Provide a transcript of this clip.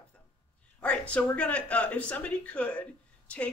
All right, so we're gonna, if somebody could take